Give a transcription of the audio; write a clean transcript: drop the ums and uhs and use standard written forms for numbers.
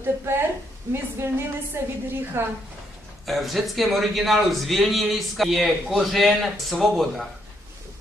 Тепер ми звільнилися від гріха. V řeckém originálu zvільнилися je kořen svoboda.